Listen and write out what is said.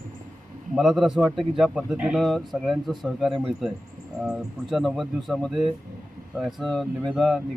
मला तर असं वाटतं की ज्या पद्धतीनं सगळ्यांचं सहकार्य मिळतं आहे, पुढच्या 90 दिवसामध्ये याचं निविदा.